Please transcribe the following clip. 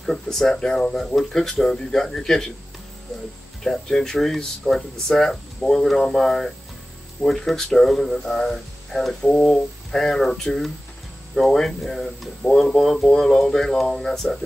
Cook the sap down on that wood cookstove you've got in your kitchen. I tapped 10 trees, collected the sap, boiled it on my wood cookstove, and I had a full pan or two going and boiled, boiled, boiled all day long. That sap